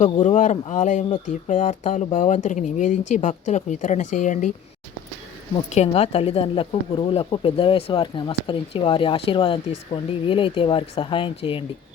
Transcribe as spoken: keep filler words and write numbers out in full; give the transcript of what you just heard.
ఒక గురువారం ఆలయంలో తీపి పదార్థాలు భగవంతునికి నివేదించి భక్తులకు వితరణ చేయండి. ముఖ్యంగా తల్లిదండ్రులకు, గురువులకు, పెద్ద వయసు వారికి నమస్కరించి వారి ఆశీర్వాదం తీసుకోండి. వీలైతే వారికి సహాయం చేయండి.